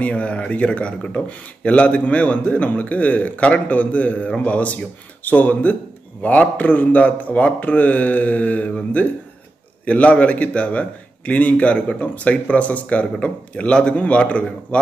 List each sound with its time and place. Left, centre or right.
0.0 s a man's voice: left